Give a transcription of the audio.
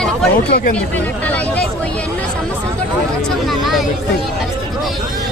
అలా ఇదైపోయి ఎన్నో సమస్యలతో మేము వచ్చాము నాన్న ఈ పరిస్థితికి.